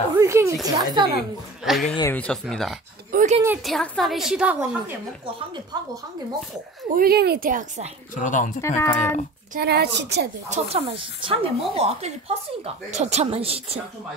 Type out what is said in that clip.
올갱이 대학살하고 올갱이에 미쳤습니다. 올갱이 대학살을 시도하고 있는 한 개 먹고 한 개 파고 한 개 먹고. 올갱이 대학살. 저러다 언제 팔까요? 자라 시체들 처참한 시체. 한 개 먹어. 아까 팠으니까. 처참한 시체.